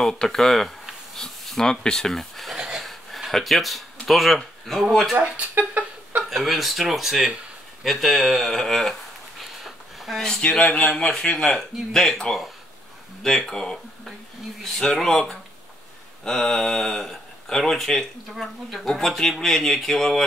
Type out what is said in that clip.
Вот такая с надписями. Отец тоже. Ну вот, в инструкции это стиральная машина Деко. Деко. Срок, короче, употребление киловатт.